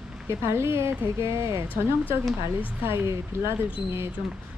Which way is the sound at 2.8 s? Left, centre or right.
Right.